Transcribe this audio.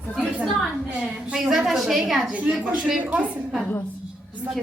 Yırttı anne. Hayır, zaten şeye gelecek. Bak şuraya koy.